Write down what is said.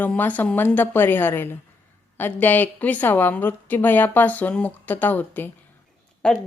ब्रह्मासंबंध परिहरेल. अध्याय 21वा. मृत्युभयापासून मुक्तता होते.